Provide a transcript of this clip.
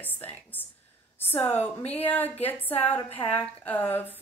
Things. So Mia gets out a pack of